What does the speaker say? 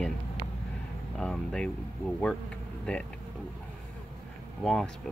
They will work that wasp.